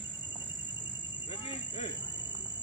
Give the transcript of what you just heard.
Lagi.